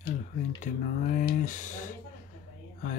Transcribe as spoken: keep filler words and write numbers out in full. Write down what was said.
Al frente no es.